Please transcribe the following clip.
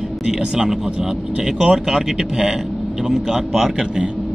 जी अस्सलाम वालेकुम हज़रात। अच्छा, एक और कार की टिप है, जब हम कार पार्क करते हैं।